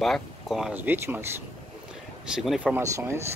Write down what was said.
Com as vítimas, segundo informações,